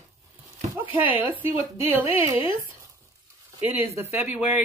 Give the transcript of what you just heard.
Okay, let's see what the deal is. It is the February